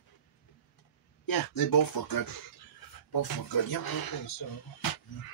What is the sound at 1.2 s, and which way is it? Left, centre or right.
Speech, left.